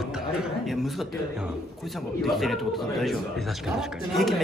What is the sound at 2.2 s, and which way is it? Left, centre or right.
A man's voice, centre.